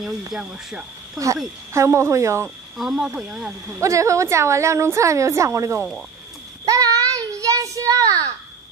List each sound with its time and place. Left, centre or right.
0.3 s speech: centre
1.7 s a woman's voice: right
2.8 s speech: centre
3.8 s a woman's voice: right
6.6 s child singing: right